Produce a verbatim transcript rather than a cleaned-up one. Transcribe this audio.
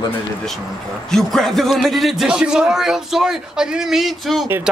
Limited edition one, bro. You grabbed the limited edition I'm sorry, I'm sorry. I didn't mean to. If